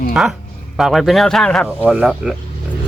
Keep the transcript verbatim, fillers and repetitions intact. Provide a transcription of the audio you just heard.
ฮะฝากไว้เป็นแนวทางครับ อ๋อแล้วแล้ว